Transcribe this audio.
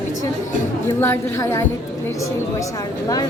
Için yıllardır hayal ettikleri şeyi başardılar.